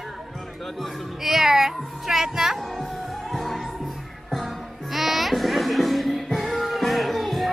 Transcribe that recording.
Yeah, try it now.